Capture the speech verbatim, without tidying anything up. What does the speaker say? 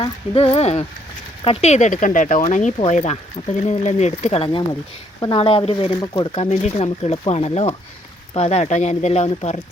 ഇത് കട്ട് ചെയ്തെടുക്കണ്ട കേട്ടോ, ഉണങ്ങിപ്പോയതാണ്. അപ്പോൾ ഇതിനെല്ലാം ഒന്ന് എടുത്ത് കളഞ്ഞാൽ മതി. അപ്പോൾ നാളെ അവർ വരുമ്പോൾ കൊടുക്കാൻ വേണ്ടിയിട്ട് നമുക്ക് എളുപ്പമാണല്ലോ. അപ്പോൾ അതാ കേട്ടോ ഞാനിതെല്ലാം ഒന്ന് പറിച്ച്.